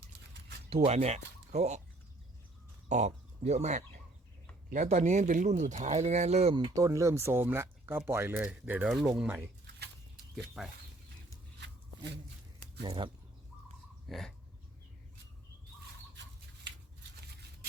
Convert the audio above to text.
ถั่วเนี่ยเขา ออกเยอะมาก แล้วตอนนี้เป็นรุ่นสุดท้ายแล้วนะเริ่มต้นเริ่มโทรมแล้วก็ปล่อยเลย เดี๋ยวเราลงใหม่ เก็บไป นะครับ นะ